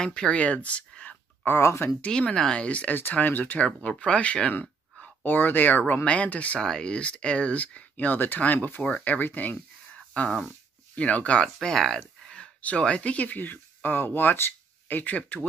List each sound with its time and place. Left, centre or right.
0.0 s speech: centre
2.6 s speech: left
3.0 s speech: left
3.5 s speech: left
5.2 s speech: left
6.6 s speech: centre; by 9.6 s left
9.9 s a sound: centre
11.0 s speech: left; by 12.0 s centre
12.0 s a sound: centre
12.6 s speech: left